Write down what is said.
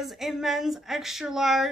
Is a men's extra large.